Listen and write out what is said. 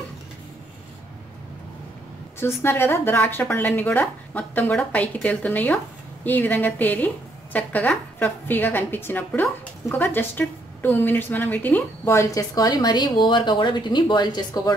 చూస్తున్నారు కదా, ద్రాక్ష పండ్లన్నీ కూడా మొత్తం కూడా పైకి తేలుతున్నాయో. ఈ విధంగా తేలి చక్కగా ఫ్లఫీగా కనిపించినప్పుడు ఇంకొక జస్ట్ 2 మినిట్స్ మనం వీటిని బాయిల్ చేసుకోవాలి. మరీ ఓవర్గా కూడా వీటిని బాయిల్ చేసుకోకూడదు.